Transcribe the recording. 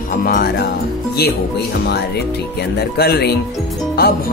हमारा। ये हो गई हमारे ट्री के अंदर कलरिंग। अब।